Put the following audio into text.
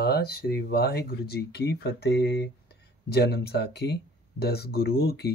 श्री वाहेगुरु जी की फतेह। जन्म साखी 10 गुरुओं की।